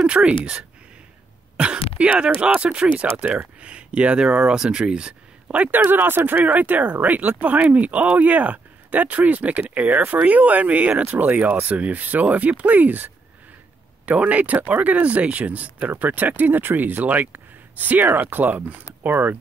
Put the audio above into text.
Trees. Yeah, there's awesome trees out there. Yeah, there are awesome trees. Like there's an awesome tree right there. Right, look behind me. Oh, yeah. That tree's making air for you and me, and it's really awesome. So if you please, donate to organizations that are protecting the trees, like Sierra Club or